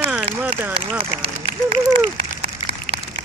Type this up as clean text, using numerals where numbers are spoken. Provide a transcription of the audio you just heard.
Done, well done, well done. Woo-hoo-hoo.